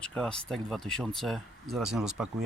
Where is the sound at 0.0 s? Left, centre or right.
Centre.